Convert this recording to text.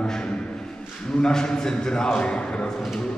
U našoj centrali Hrvatskog.